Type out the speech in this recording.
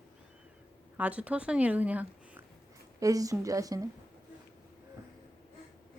아주 토순이를 그냥 애지중지하시네.